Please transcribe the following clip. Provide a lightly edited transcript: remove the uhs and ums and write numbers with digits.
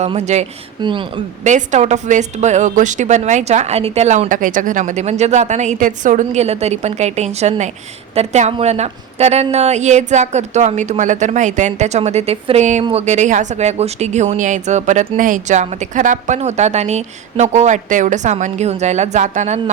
म्हणजे best out of waste गोष्टी बनवायच्या आणि त्या लावून टाकायच्या घरामध्ये. म्हणजे जाताना इथेच सोडून गेलं तरी पण काही टेन्शन नाही. तर त्यामुळं ना, कारण ये जा करतो आम्ही, तुम्हाला तर माहीत आहे. आणि त्याच्यामध्ये ते फ्रेम वगैरे ह्या सगळ्या गोष्टी घेऊन यायचं, परत न्यायच्या, मग ते खराब पण होतात आणि नको वाटतं एवढं सामान घेऊन जायला जाताना.